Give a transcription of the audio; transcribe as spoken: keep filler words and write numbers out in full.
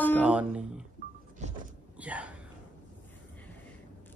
इसका ऑन नहीं है। या।